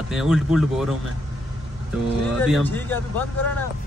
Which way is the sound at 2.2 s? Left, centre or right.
Centre.